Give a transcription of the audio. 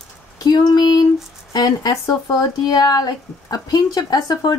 Cumin and asafoetida, like a pinch of asafoetida.